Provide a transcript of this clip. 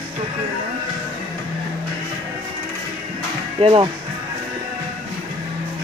Yan o.